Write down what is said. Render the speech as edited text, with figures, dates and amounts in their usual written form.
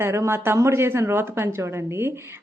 మా తమ్ముడు చేసిన రోత పని చూడండి.